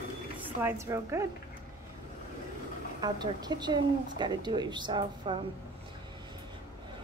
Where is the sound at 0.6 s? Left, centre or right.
Centre.